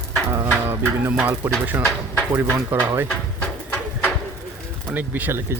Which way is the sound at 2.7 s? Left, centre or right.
Right.